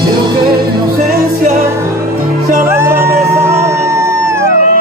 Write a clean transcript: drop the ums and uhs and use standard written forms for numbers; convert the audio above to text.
Quiero que mi ausencia sea la grandeza.